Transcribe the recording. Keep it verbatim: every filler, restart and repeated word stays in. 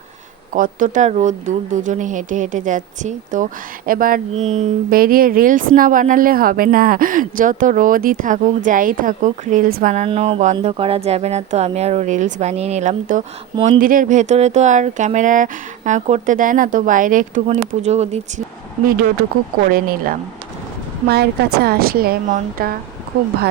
কতটা রোদ দূর, দুজনে হেঁটে হেঁটে যাচ্ছি। তো এবার বেরিয়ে রিলস না বানালে হবে না, যত রোদই থাকুক যাই থাকুক রিলস বানানো বন্ধ করা যাবে না। তো আমি আরও রিলস বানিয়ে নিলাম। তো মন্দিরের ভেতরে তো আর ক্যামেরা করতে দেয় না, তো বাইরে একটুখানি পুজো দিচ্ছি, ভিডিওটুকু করে নিলাম। মায়ের কাছে আসলে মনটা খুব ভালো।